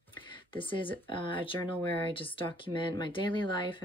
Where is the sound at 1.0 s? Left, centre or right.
Centre.